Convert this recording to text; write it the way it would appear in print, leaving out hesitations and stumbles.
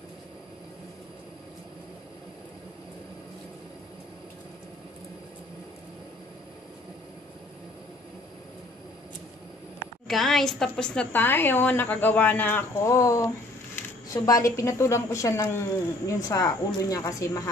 Guys, tapos na tayo. Nakagawa na ako. So, bali, pinutulan ko siya ng yun sa ulo niya kasi mahaba.